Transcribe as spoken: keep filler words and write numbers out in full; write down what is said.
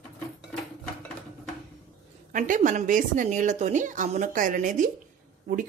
అంటే మనం వేసిన నీళ్లతోని ఆ మునక్కాయలు అనేది ఉడికి.